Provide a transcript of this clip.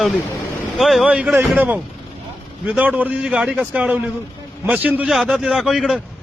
अडवली? ओय ओय, इकडे इकडे भाऊ. विदाऊट वर्दीची गाडी कस काय अडवली तू? मशीन तुझ्या हातातली दाखव इकडे.